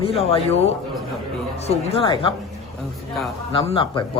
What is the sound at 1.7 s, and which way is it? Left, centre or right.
Speech, centre.